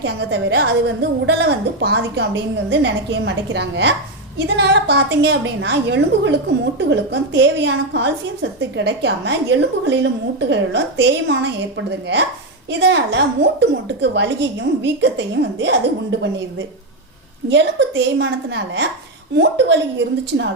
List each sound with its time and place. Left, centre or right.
0.0 s a woman's voice: right
17.5 s a woman's voice: right